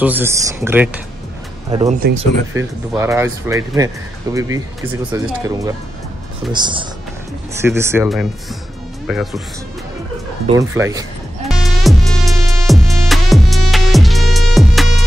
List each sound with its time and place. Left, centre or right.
0.0 s speech: centre
1.9 s speech: right
2.5 s speech: centre
10.4 s speech: centre
11.4 s music: centre